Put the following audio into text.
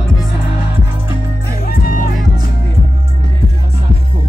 Hey, ho le cose.